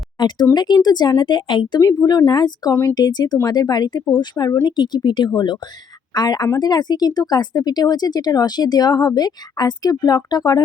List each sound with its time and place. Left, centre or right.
0.2 s speech: left
0.5 s speech: left
6.1 s speech: left